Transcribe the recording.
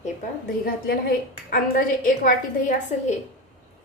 हे पहा, दही घातलेलं आहे. अंदाजे एक वाटी दही असेल हे.